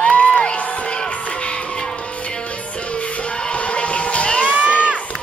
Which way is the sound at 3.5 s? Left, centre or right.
Left.